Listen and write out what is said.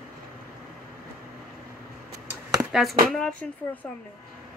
That's one option for a thumbnail.